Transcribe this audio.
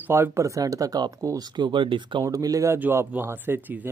5% तक आपको उसके ऊपर डिस्काउंट मिलेगा जो आप वहां से चीज़ें।